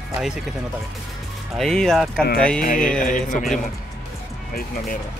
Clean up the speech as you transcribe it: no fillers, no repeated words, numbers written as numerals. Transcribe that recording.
Ahí sí que se nota bien. Ahí da cante, ahí, su primo. Ahí es una mierda.